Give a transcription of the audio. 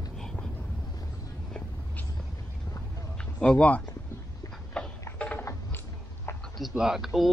Oh, go on. Cut this block.